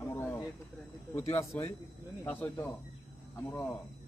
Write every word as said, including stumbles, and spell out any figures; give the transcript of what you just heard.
ଆମର ପୃଥିବାସ ସ୍ୱାଇଁ, ତା ସହିତ ଆମର।